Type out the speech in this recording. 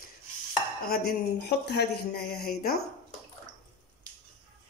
غادي نحط هذه هنايا هيدا.